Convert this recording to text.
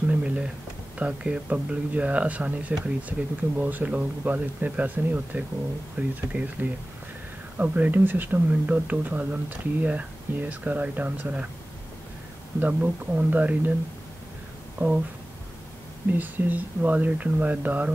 में मिले ताकि पब्लिक जो है आसानी से ख़रीद सके, क्योंकि बहुत से लोगों के पास इतने पैसे नहीं होते कि वो ख़रीद सके, इसलिए। Operating system window 2003 है, ये इसका राइट आंसर है। The book On the Origin of Species was written by Darwin.